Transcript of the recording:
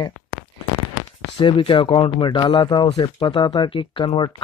सेबी के अकाउंट में डाला था। उसे पता था कि कन्वर्ट।